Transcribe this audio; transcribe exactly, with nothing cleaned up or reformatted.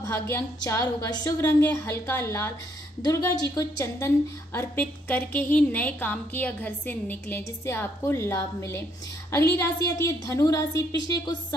भाग्यांक चार होगा। शुभ रंग है हल्का लाल। दुर्गा जी को चंदन अर्पित करके ही नए काम की या घर से निकलें, जिससे आपको लाभ मिले। अगली राशि आती है धनु राशि। पिछले कुछ